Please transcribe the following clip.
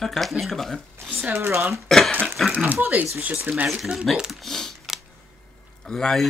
Okay, let's go back then. So we're on. I thought these was just American. Excuse me. Lay's.